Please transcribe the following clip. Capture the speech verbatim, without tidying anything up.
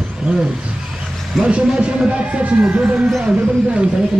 All right. Marshall, Marshall in the back section. Get everybody down, get everybody down.